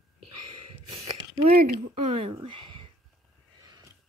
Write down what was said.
Where do I live?